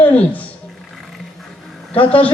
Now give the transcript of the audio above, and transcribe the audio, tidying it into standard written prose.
Niec. Katarzyna.